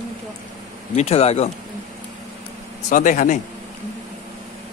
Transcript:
मिठो लाग्यो? सधैँ खाने?